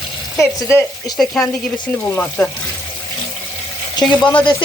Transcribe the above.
Hepsi de işte kendi gibisini bulmakta. Çünkü bana dese